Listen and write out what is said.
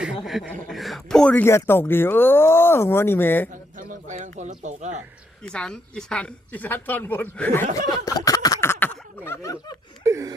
พูดอย่าตกดิเออหัวนี่แหม่ ทั้งมึงไปทั้งคนแล้วตกอ่ะ อีสานอีสานอีสานตอนบน